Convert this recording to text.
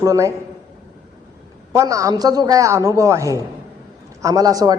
नाही, पण आमचा जो काय अनुभव आहे, आम्हाला असं वाटतं.